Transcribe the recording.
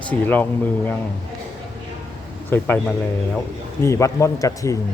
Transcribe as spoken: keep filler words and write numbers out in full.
ศรีรองเมือง เคยไปมาแล้ว นี่วัดม่อนกระทิง